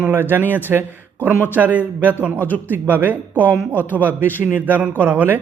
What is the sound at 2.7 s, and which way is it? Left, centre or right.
Speech, right.